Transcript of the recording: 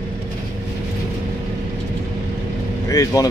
Here's one of